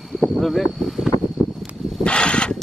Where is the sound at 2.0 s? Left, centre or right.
Left.